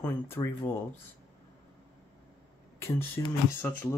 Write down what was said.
0.3 volts, consuming such little.